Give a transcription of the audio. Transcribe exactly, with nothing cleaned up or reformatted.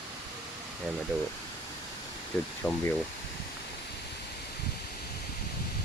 เนี่ยมาดู จุดชมวิว